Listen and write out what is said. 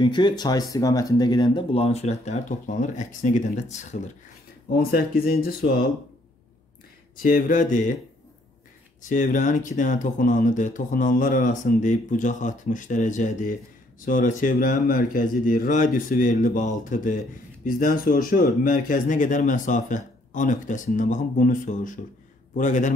Çünki çay istiqamətində gedəndə bunların sürətləri toplanır, əksinə gedəndə çıxılır. 18-ci sual çevrədir. Çevrənin iki dənə toxunanıdır. Toxunanlar arasında bucaq 60 dərəcədir. Sonra çevrənin mərkəzidir. Radiusu verilib 6-dır. Bizdən soruşur, mərkəzinə qədər məsafə A nöqtəsindən. Baxın, bunu soruşur. Bura qədər.